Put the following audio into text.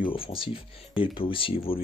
Offensif, mais il peut aussi évoluer.